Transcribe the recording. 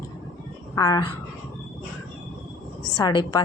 5:30.